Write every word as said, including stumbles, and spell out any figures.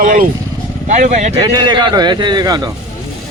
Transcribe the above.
વાળું. હેઠેથી કાઢો, હેઠેથી કાઢો.